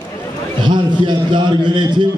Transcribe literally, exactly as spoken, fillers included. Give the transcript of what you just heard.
Harfiyatlar Yönetim.